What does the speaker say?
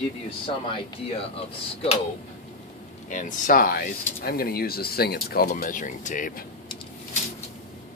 Give you some idea of scope and size, I'm going to use this thing. It's called a measuring tape.